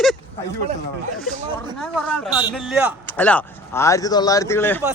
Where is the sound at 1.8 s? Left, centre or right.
Centre.